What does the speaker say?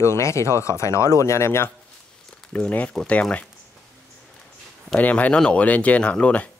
Đường nét thì thôi khỏi phải nói luôn nha anh em nha. Đường nét của tem này, anh em thấy nó nổi lên trên hẳn luôn này.